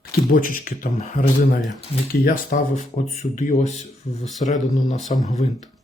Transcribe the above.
Такі бочечки там резинові, які я ставив от сюди, ось всередину на сам гвинт.